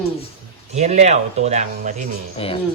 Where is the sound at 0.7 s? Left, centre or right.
Right.